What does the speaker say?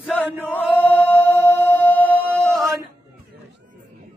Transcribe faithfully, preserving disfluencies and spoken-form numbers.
سنون.